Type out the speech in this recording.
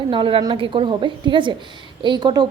নাহলে রান্না কী করে হবে, ঠিক আছে? এই কটা।